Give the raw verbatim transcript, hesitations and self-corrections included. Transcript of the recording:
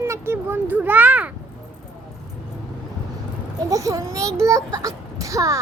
নাকি বন্ধুরা? এই দেখেন, এগুলো পাথর।